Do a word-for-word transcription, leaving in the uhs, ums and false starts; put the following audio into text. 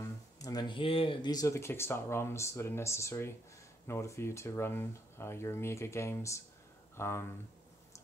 And then here, these are the Kickstart ROMs that are necessary in order for you to run uh, your Amiga games. Um,